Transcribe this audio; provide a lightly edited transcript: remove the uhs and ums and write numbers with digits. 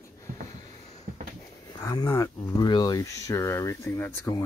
I'm not really sure everything that's going